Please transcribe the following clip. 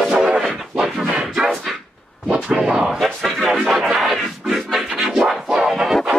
What's your name? Justin. What's going on? Let's take it outside. He's making me white.